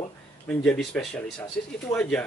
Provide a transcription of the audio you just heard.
menjadi spesialisasi itu wajar.